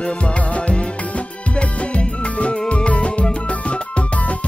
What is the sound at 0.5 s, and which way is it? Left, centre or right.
Music, left.